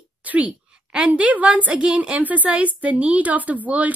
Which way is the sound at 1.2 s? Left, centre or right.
Right.